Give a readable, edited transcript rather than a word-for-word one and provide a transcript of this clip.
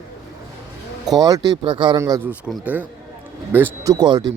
Quality ప్రకారంగా చూసుకుంటే best quality.